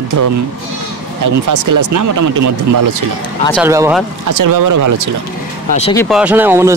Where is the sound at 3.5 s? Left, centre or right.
Centre.